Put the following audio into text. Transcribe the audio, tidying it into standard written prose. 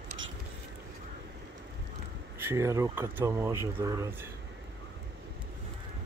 Čija ruka to može da uradi?